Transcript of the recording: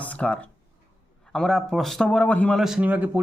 জাস্কার। আমরা প্রস্থ বরাবর হিমালয় শ্রেণীবিভাগে পড়ি।